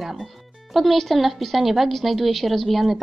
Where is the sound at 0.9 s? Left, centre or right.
Centre.